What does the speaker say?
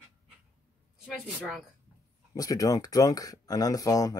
She must be drunk. Must be drunk. Drunk and on the phone.